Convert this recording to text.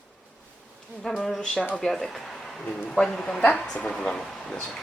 Dla mężusia obiadek. Ładnie wygląda? Super wygląda.